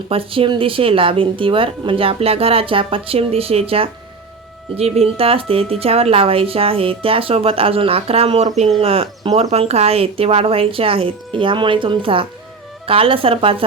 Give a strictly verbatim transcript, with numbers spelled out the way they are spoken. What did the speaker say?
पश्चिम दिशेला भिंतीवर, म्हणजे आपल्या घराच्या पश्चिम दिशेच्या जी भिंत असते तिच्यावर लावायचे आहे. त्यासोबत अजून अकरा मोरपिंग मोरपंख आहेत ते वाढवायचे आहेत. यामुळे तुमचा कालसर्पाचा.